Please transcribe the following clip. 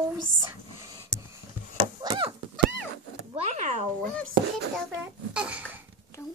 Wow! Wow! Oops, tipped over. Don't.